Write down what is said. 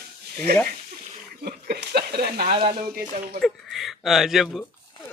ఇంకా? సరే, నాదాలు ఒకే చదువు. చెప్పు.